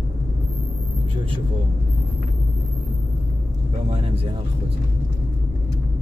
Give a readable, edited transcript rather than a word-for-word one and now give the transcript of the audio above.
تمشيو تشوفوهم. تبعوا معنا مزيان الخوت.